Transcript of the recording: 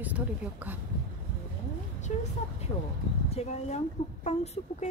스토리 벽화. 출사표. 제갈량 북방 수복의.